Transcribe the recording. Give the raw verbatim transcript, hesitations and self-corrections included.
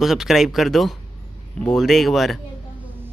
तो सब्सक्राइब कर दो, बोल दे एक बार।